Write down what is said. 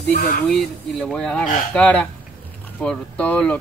Dije voy a ir y le voy a dar la cara por todo lo